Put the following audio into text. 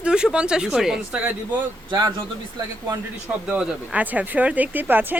250 করে। 250 টাকায় দিব, যার যত পিস লাগে কোয়ান্টিটি সব দেওয়া যাবে। আচ্ছা, ভিউয়ার্স দেখতেই পাচ্ছেন।